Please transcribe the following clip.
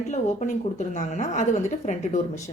Opening கொடுத்துருந்தாங்கன்னா அது வந்துட்டு front door machine.